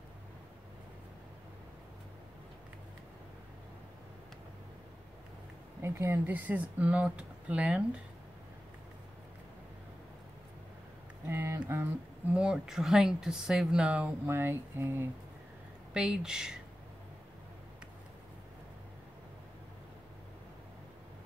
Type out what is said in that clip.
Again, this is not planned, and I'm more trying to save now my page.